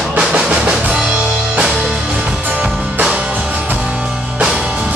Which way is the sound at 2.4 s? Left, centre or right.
Right.